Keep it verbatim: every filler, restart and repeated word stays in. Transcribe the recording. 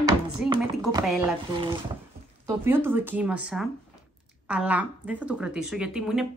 Μαζί με την κοπέλα του, το οποίο το δοκίμασα, αλλά δεν θα το κρατήσω γιατί μου είναι.